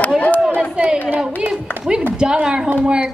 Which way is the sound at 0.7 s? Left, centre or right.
Right.